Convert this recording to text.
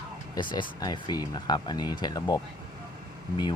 SSI Film นะครับ อันนี้ test ระบบ m